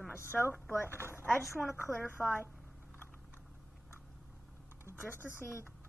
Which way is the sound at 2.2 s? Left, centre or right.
Left.